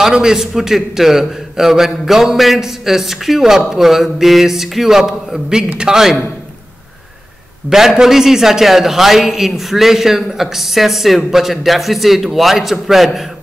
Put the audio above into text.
Economists put it, when governments screw up, they screw up big time. Bad policies such as high inflation, excessive budget deficit, widespread